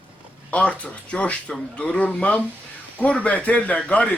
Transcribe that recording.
Artık coştum durulmam, gurbet elde garip.